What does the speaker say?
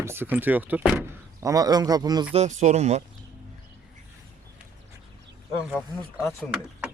Bir sıkıntı yoktur. Ama ön kapımızda sorun var. Ön kapımız açılmıyor.